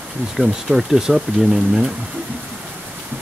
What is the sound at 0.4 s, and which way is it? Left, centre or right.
Speech, centre.